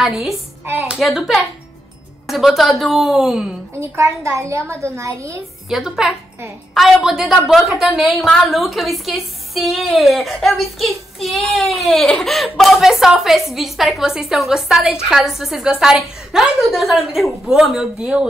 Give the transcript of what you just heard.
Nariz. É. E a do pé. Você botou a do unicórnio, da lhama, do nariz. E a do pé. É. Ah, eu botei da boca também, maluca, eu esqueci. Eu esqueci. Bom, pessoal, foi esse vídeo. Espero que vocês tenham gostado aí de casa. Se vocês gostarem... Ai, meu Deus, ela me derrubou, meu Deus.